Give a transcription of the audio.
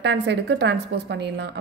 Hand சைடுக்கு transpose பண்ணிடலாம்.